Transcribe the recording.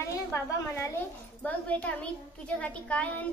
बाबा म्हणाले, बघ बेटा, मी तुझ्यासाठी काय आणले.